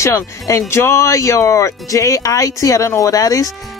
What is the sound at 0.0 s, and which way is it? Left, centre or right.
Speech, left.